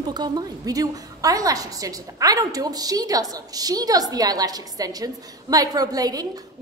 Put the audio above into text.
Book online. We do eyelash extensions. I don't do them. She does them. She does the eyelash extensions, microblading.